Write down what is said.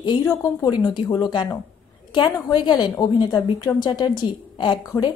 এই রকম পরিণতি হলো কেন? কেন হয়ে গেলেন অভিনেতা বিক্রম চ্যাটার্জি একঘরে?